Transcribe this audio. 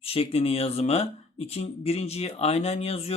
Şeklinin yazımı. Birinciyi aynen yazıyorum.